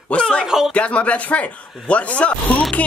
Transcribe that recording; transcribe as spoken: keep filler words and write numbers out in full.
What's up? Like, hold That's my best friend. What's up? Who can